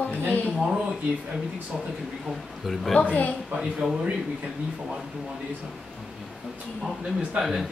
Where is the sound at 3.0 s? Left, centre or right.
Left.